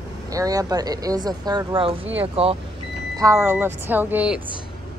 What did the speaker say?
Area, but it is a third row vehicle. Power lift tailgate.